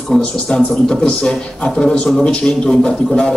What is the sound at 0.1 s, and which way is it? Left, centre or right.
Speech, centre.